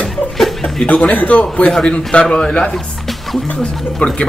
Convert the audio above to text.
Y tú con esto puedes abrir un tarro de látex. Justo así. Porque